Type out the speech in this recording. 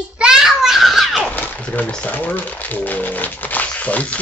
Sour! Is it going to be sour or spicy?